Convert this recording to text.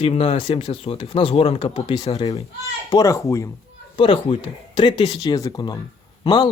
На 70 сотих. У нас горанка по 50 гривень. Порахуємо. Порахуйте. 3 тисячі я зекономив. Мало?